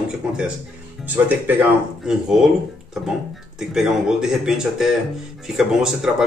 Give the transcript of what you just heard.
O que acontece? Você vai ter que pegar um rolo, tá bom? Tem que pegar um rolo, de repente até fica bom você trabalhar.